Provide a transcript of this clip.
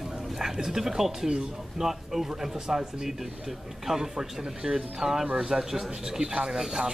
Is it difficult to not overemphasize the need to cover for extended periods of time, or is that just keep pounding that pound?